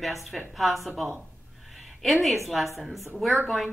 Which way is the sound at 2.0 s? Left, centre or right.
Centre.